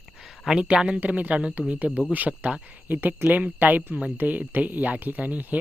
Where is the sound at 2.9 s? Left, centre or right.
Right.